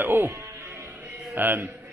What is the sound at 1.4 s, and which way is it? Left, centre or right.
Speech, right.